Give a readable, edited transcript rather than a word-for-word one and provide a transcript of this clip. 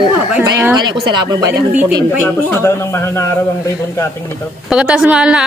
Bayan galing ko sa labon, bayad akong kuryente. Tapos na daw ng mahal na araw ang ribbon cutting nito. Pagkatapos mahal na.